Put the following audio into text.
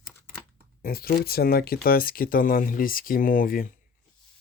Інструкція на китайській та на англійській мові.